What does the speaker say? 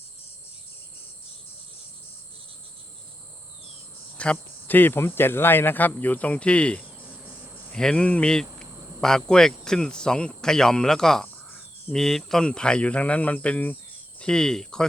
ครับที่ผม7 ไร่นะครับ อยู่ตรงที่ เห็นมี ป่ากล้วยขึ้นสองขย่อม แล้วก็ มีต้นไผ่อยู่ทางนั้นมันเป็นที่ค